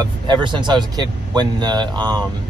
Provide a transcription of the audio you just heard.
Ever since I was a kid, when the